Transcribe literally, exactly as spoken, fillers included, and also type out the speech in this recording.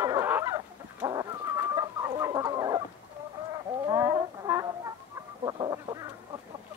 (no speech)